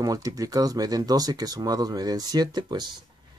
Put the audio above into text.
Multiplicados me den 12, que sumados me den 7, pues.